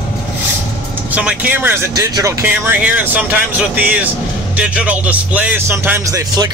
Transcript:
So my camera is a digital camera here, and sometimes with these digital displays, sometimes they flicker.